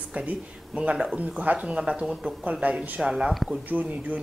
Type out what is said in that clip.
Kadi mo ganduɗa ummi ko ha toon ganduɗa to woni to Kolda, inchallah ko joni joni.